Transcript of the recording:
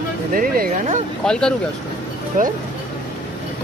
इधर ही रहेगा ना? कॉल करूँ क्या उसको? कर.